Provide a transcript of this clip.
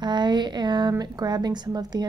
I am grabbing some of the